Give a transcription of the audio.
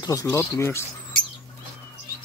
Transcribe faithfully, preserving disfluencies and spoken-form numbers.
Otros Lot Beers.